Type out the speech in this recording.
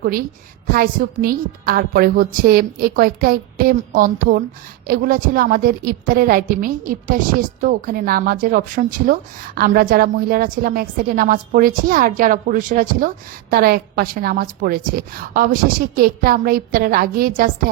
করি, Thai soup নিই, তারপরে হচ্ছে এই কয়েকটা আইটেম অন্থন, এগুলো ছিল আমাদের ইফতারের আইটেমে। ইফতার শেষ তো ওখানে নামাজের অপশন ছিল। আমরা যারা মহিলারা ছিলাম এক সাইডে নামাজ পড়েছি, আর যারা পুরুষেরা ছিল তারা এক পাশে নামাজ পড়েছে। অবশেষে কেকটা আমরা ইফতারের আগে জাস্ট।